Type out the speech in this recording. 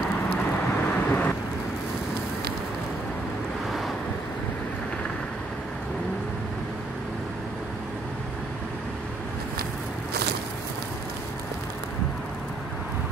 (no speech)